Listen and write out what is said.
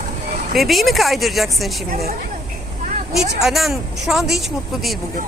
Bebeği mi kaydıracaksın şimdi? Hiç annen şu anda hiç mutlu değil bugün.